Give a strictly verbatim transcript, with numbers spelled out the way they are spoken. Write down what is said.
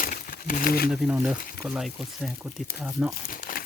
อย่าลืมเด้อพี่น้องเด้อกดไลค์กดแชร์กดติดตามเนาะ